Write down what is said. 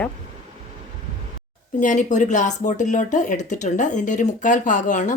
ഞാനിപ്പോൾ ഒരു ഗ്ലാസ് ബോട്ടിലോട്ട് എടുത്തിട്ടുണ്ട്. ഇതിന്റെ ഒരു മുക്കാൽ ഭാഗമാണ്.